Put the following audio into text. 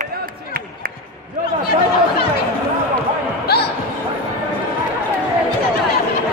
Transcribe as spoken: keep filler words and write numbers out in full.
Veloci! Giova,